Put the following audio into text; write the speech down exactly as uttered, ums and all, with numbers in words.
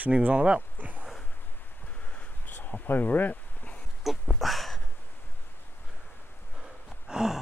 He was on about. Just hop over it.